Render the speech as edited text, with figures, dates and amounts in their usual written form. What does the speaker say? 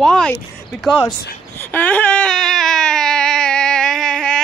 Why? Because.